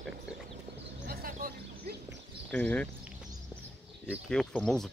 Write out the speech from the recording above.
É. E aqui é o famoso